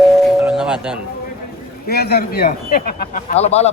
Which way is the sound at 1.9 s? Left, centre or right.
Left.